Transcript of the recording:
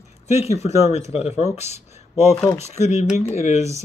Thank you for joining me today, folks. Well, folks, good evening. It is